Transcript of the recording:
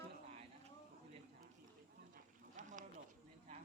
ชื้อสายนะคนที่เลี้ยงช้าง รับมรดกเลี้ยงช้าง